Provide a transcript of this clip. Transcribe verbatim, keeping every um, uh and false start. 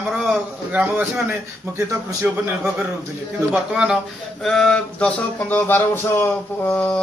ଆମର ଗ୍ରାମବାସୀମାନେ ମୁଖ୍ୟତଃ କୃଷି ଉପରେ ନିର୍ଭର କରି ରହୁଥିଲେ, କିନ୍ତୁ ବର୍ତ୍ତମାନ ଦଶ ପନ୍ଦର ବାର ବର୍ଷ।